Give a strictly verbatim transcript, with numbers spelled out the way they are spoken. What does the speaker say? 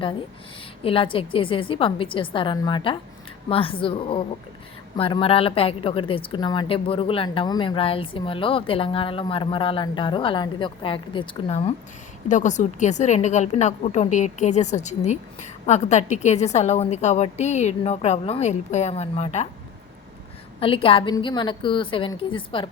ఇలా చెక్ చేసేసి పంపించేస్తారనమాట. మా మరమరాల ప్యాకెట్ ఒకటి తెచ్చుకున్నాము. అంటే బొరుగులు అంటాము మేము రాయలసీమలో, తెలంగాణలో మరమరాలు అంటారు. అలాంటిది ఒక ప్యాకెట్ తెచ్చుకున్నాము. ఇది ఒక సూట్ కేసు, రెండు కలిపి నాకు twenty eight kgs వచ్చింది. మాకు థర్టీ కేజెస్ అలా ఉంది కాబట్టి నో ప్రాబ్లం, వెళ్ళిపోయామన్నమాట. మళ్ళీ క్యాబిన్కి మనకు seven kgs per.